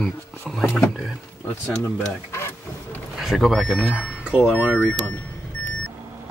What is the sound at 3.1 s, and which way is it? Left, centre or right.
Speech, centre.